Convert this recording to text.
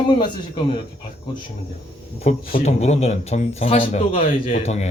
찬물만 쓰실 거면 이렇게 바꿔주시면 돼요. 보통 물 온도는 정상 온도 40도가 이제 보통에.